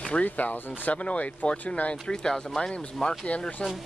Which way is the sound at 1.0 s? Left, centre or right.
Left.